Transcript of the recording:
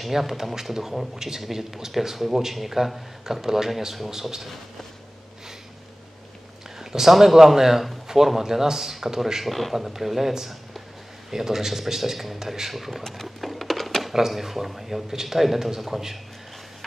Я, потому что духовный учитель видит успех своего ученика как продолжение своего собственного. Но самая главная форма для нас, в которой Шрила Прабхупада проявляется, я должен сейчас прочитать комментарий Шрилы Прабхупады. Разные формы. Я вот прочитаю и на этом закончу.